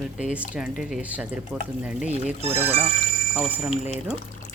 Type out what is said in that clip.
Taste అంటే taste అదిరిపోతుందండి. ఏ కూర కూడా అవసరం లేదు.